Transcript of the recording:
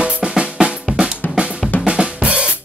(no speech)